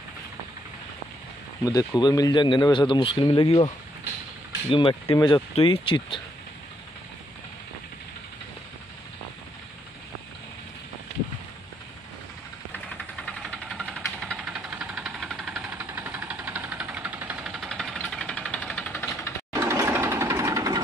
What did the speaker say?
मैं देखूँ अगर मिल जाएंगे ना, वैसे तो मुश्किल मिलेगी वह, क्योंकि मट्टी में जब तो ही चित।